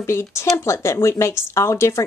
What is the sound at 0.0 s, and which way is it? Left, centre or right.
A woman's voice, left.